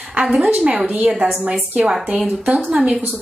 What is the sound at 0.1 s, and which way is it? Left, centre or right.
A woman's voice, right.